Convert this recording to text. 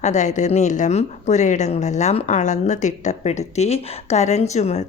അതായത് നിലം പുരയിടങ്ങളെല്ലാം അളന്ന് തിട്ടപ്പെടുത്തി കരം.